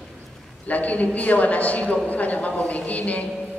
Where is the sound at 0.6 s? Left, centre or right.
Left.